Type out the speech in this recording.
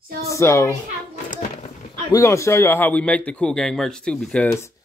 So we're gonna show y'all how we make the Cool Gang merch too, because